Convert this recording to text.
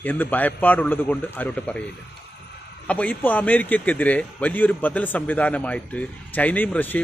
എന്ന് ഭയപ്പാടുള്ളത് കൊണ്ട് ആരോട്ട് പറയില്ല. അപ്പോൾ ഇപ്പോൾ അമേരിക്കക്കെതിരെ വലിയൊരു ബദൽ സംവിധാനമായിട്ട് ചൈനയും റഷ്യയും.